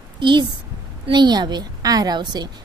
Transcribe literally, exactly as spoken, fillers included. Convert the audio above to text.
Is નહીં આવે, R આવશે.